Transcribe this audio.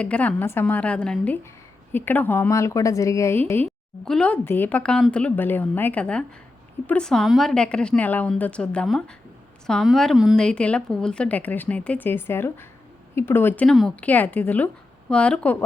దగ్గర అన్న సమారాధన అండి. ఇక్కడ హోమాలు కూడా జరిగాయి. ముగ్గులో దీపకాంతులు భలే ఉన్నాయి కదా. ఇప్పుడు స్వామివారి డెకరేషన్ ఎలా ఉందో చూద్దామా. స్వామివారి ముందైతే ఇలా పువ్వులతో డెకరేషన్ అయితే చేశారు. ఇప్పుడు వచ్చిన ముఖ్య అతిథులు వారు.